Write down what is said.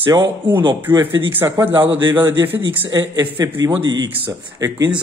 Se ho 1 più f di x al quadrato, derivata di f di x è f' di x e quindi